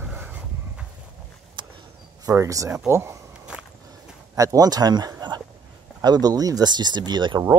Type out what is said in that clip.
For example, at one time, I would believe this used to be like a roll.